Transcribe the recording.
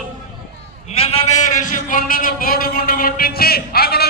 నిన్ననే రిషికొండను బోడుగుండు కొట్టించి అక్కడ.